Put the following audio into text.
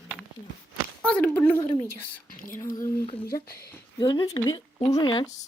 Ağzını burnunu kırmayacağız. Yani ağzını kırmayacağız. Gördüğünüz gibi uzun yani.